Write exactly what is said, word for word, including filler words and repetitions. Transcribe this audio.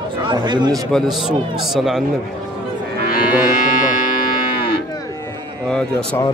آه بالنسبة للسوق، بالصلاة على النبي تبارك الله. هذه أسعار.